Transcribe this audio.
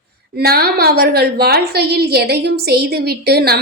நாம் அவர்கள் வாழ்க்கையில் எதையும் செய்துவிட்டு.